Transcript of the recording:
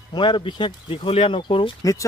মই আৰু বিশেষ দীঘলীয়া নকৰোঁ। নিশ্চয়।